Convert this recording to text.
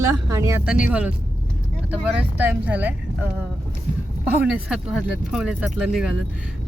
आणि आता निघालो. आता बराच टाइम झालाय, 6:45 वाजल्यात, 6:45ला निघालो.